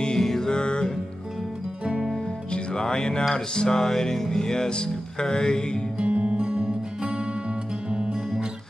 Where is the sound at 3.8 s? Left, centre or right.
Centre.